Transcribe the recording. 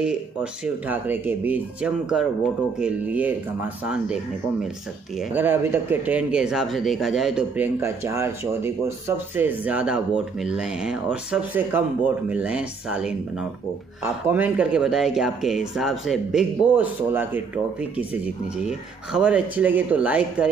और शिव ठाकरे के बीच जमकर वोटों के लिए घमासान देखने को मिल सकती है। अगर अभी तक के ट्रेंड के हिसाब से देखा जाए तो प्रियंका चाहर चौधरी को सबसे ज़्यादा वोट मिल रहे हैं और सबसे कम वोट मिल रहे हैं शालीन भनोट को। आप कमेंट करके बताएं कि आपके हिसाब से बिग बॉस 16 की ट्रॉफी किसे जीतनी चाहिए। खबर अच्छी लगे तो लाइक करें।